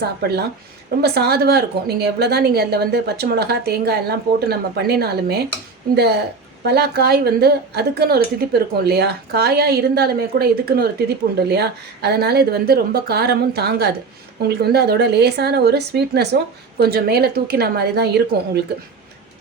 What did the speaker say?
சாப்பிடலாம். ரொம்ப சாதுவாக இருக்கும். நீங்கள் எவ்வளோ தான் நீங்கள் அதில் வந்து பச்சை மிளகா, தேங்காய் எல்லாம் போட்டு நம்ம பண்ணினாலுமே இந்த பலாக்காய் வந்து அதுக்குன்னு ஒரு திதிப்பு இருக்கும் இல்லையா? காயாக இருந்தாலுமே கூட இதுக்குன்னு ஒரு திதிப்பு உண்டு இல்லையா? அதனால் இது வந்து ரொம்ப காரமும் தாங்காது. உங்களுக்கு வந்து அதோட லேசான ஒரு ஸ்வீட்னஸும் கொஞ்சம் மேலே தூக்கின மாதிரி தான் இருக்கும் உங்களுக்கு.